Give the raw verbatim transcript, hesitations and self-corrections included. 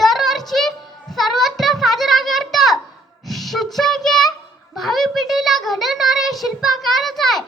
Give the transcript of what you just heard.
दरवर्षी सर्वत्र साजरा करतो. शिक्षक हे भावी पिढीला घडवणारे शिल्पकारच आहे.